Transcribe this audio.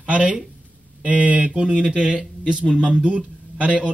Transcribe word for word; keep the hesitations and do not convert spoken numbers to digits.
Haray e ko no inete ismul mamdud haray.